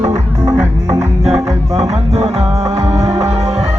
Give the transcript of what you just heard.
కన్య గర్భమందున.